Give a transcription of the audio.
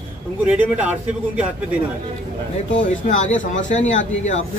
उनको readymade RC book उनके हाथ में देने वाले हैं। नहीं तो इसमें आगे समस्या नहीं आती है कि आपने।